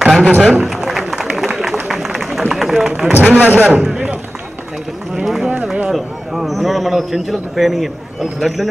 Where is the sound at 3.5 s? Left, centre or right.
Right.